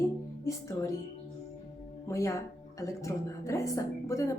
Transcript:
Історії. Моя електронна адреса буде.